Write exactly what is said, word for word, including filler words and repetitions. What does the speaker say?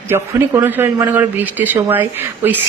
যখনই কোনো সময় মনে করো বৃষ্টির সময় ওই।